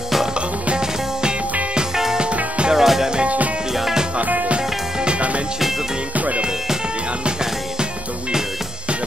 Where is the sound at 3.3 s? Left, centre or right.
Right.